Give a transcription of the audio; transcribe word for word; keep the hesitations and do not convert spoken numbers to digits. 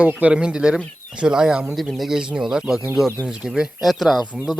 Tavuklarım, hindilerim şöyle ayağımın dibinde geziniyorlar. Bakın gördüğünüz gibi etrafımda.